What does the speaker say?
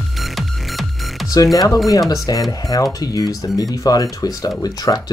So now that we understand how to use the MIDI Fighter Twister with Traktor